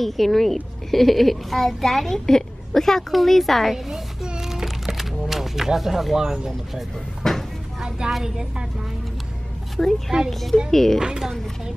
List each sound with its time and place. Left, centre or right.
0.0 s a child's voice: centre
3.7 s a child's voice: centre
4.4 s music: centre
6.1 s speech: centre
7.2 s a sound: centre
8.2 s a woman's voice: centre
9.8 s a child's voice: centre
11.0 s speech: centre